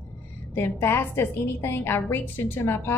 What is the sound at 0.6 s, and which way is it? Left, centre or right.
A woman's voice, left.